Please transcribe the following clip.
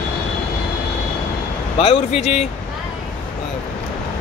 Bye Urfi ji. Bye.